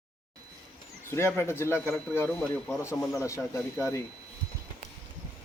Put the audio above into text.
సూర్యాపేట జిల్లా కలెక్టర్ గారు మరియు పౌర సంబంధాల శాఖ అధికారి.